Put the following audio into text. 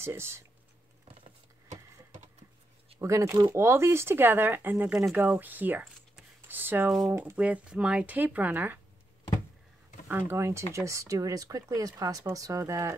We're going to glue all these together and they're going to go here. So with my tape runner, I'm going to just do it as quickly as possible so that